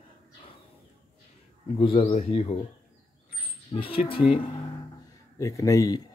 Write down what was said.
गुजर रही हो। निश्चित ही एक नई।